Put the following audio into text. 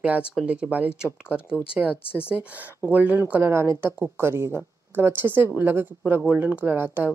प्याज को लेके बारीक चॉप्ड करके उसे अच्छे से गोल्डन कलर आने तक कुक करिएगा, मतलब अच्छे से लगे कि पूरा गोल्डन कलर आता है।